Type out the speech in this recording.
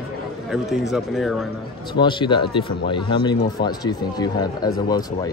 Everything's up in the air right now. To ask you that a different way, how many more fights do you think you have as a welterweight?